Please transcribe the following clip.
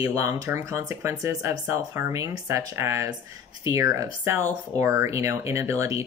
Long-term consequences of self-harming, such as fear of self or, inability